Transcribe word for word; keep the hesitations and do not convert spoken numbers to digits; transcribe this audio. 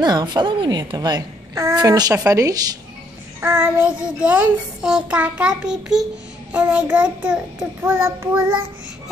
Não, fala bonita, vai. Foi no chafariz? Um, I dance and caca pipi, and I go to, to pula pula.